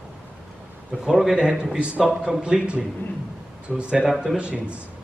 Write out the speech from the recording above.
The corrugator had to be stopped completely to set up the machines.